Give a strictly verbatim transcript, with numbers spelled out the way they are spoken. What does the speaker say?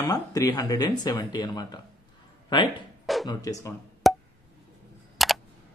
Three hundred and seventy అనమాట. Right, note చేసుకోండి.